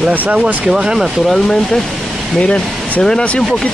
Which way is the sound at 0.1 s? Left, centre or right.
Right.